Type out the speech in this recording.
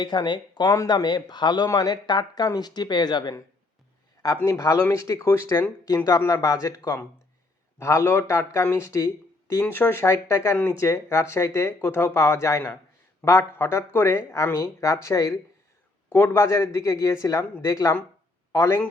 এখানে কম দামে ভালো মানের টাটকা মিষ্টি পেয়ে যাবেন। আপনি ভালো মিষ্টি খুঁজছেন কিন্তু আপনার বাজেট কম। ভালো টাটকা মিষ্টি 360 টাকার নিচে রাজশাহীতে কোথাও পাওয়া যায় না। বাট হঠাৎ করে আমি রাজশাহীর কোর্ট বাজারের দিকে গিয়েছিলাম, দেখলাম।